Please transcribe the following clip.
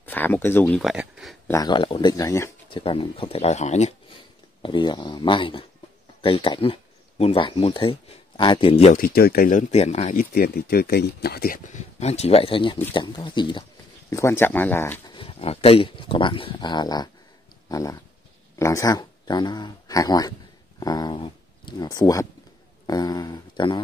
Phá một cái dù như vậy là gọi là ổn định rồi nha, chứ còn không thể đòi hỏi nhé. Bởi vì mai mà cây cảnh mà muôn vàn muôn thế, ai tiền nhiều thì chơi cây lớn tiền, ai ít tiền thì chơi cây nhỏ tiền, nó chỉ vậy thôi nha, mình chẳng có gì đâu. Cái quan trọng là cây của bạn là làm sao cho nó hài hòa, phù hợp, cho nó.